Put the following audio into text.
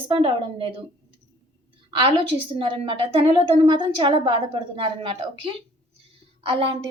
Respond అవ్వడం లేదు. ఆలోచిస్తున్నారనమాట. తనలో తను మాత్రం చాలా బాధపడుతున్నారనమాట. ఓకే. అలాంటి.